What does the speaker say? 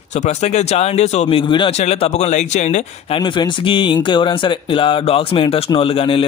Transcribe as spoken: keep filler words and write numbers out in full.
So ప్రస్తుతానికి అయితే చాలా అండి. సో మీకు వీడియో నచ్చినట్లయితే తప్పకుండా లైక్ చేయండి. అండ్ మీ ఫ్రెండ్స్కి ఇంకా ఎవరైనా సరే ఇలా డాగ్స్ మీద ఇంట్రెస్ట్ ఉన్న వాళ్ళు కానీ.